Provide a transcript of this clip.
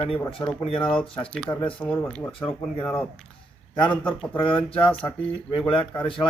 वृक्षारोपण घेणार आहोत, शासकीय कार्यालयासमोर वृक्षारोपण घेणार आहोत. त्यानंतर पत्रकारांच्यासाठी वेगवेगळ्या कार्यशाळा.